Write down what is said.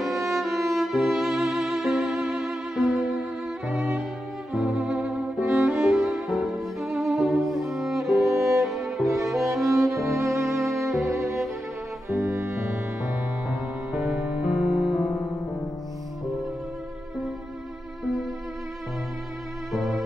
(no speech)